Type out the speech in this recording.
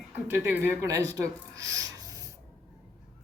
कुठे ठेवली आहे कुणास ठाऊक.